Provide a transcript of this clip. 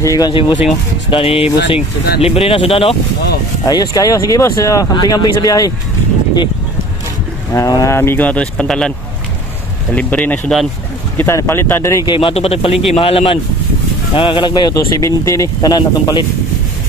Si Busing oh. Sudan ni Busing. Libre na sudan oh. Ayos kayo. Sige boss, amping-amping sa biyahe. Sige. Mga amigo na to sa Pantalan. Libre na sudan. Kita palit ta diri kay mato pa tag palengke, mahal naman. Mga kalakbay oh, 270 ni tanan atong palit.